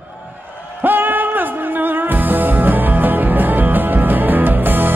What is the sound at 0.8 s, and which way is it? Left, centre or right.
Music, right.